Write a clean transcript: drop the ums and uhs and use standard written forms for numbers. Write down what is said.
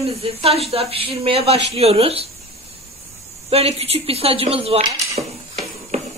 Sacda pişirmeye başlıyoruz. Böyle küçük bir sacımız var.